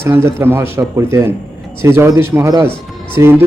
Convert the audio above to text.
স্নানযাত্রা মহোৎসব করিতেন। শ্রী জগদীশ মহারাজ শ্রী ইন্দু।